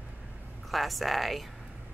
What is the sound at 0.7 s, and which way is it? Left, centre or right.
Speech, centre.